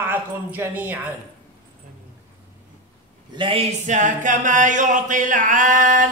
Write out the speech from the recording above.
معكم جميعا. ليس كما يعطي العالم.